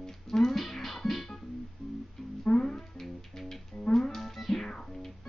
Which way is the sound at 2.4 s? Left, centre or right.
Centre.